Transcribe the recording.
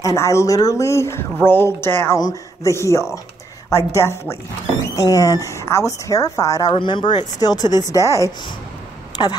And I literally rolled down the hill, like deathly. And I was terrified. I remember it still to this day of